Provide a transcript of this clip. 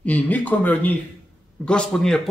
I nikome od njih Gospod nije.